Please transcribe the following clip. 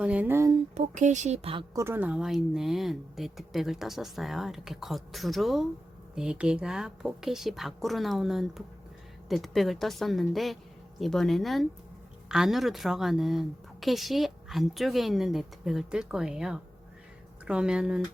이번에는 포켓이 밖으로 나와 있는 네트백을 떴었어요. 이렇게 겉으로 4개가 포켓이 밖으로 나오는 네트백을 떴었는데 이번에는 안으로 들어가는 포켓이 안쪽에 있는 네트백을 뜰 거예요. 그러면은